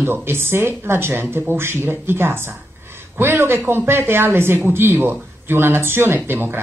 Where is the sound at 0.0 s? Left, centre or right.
Right.